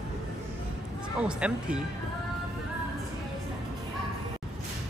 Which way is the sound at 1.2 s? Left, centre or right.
Centre.